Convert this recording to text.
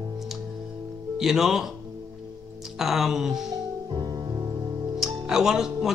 You know, I want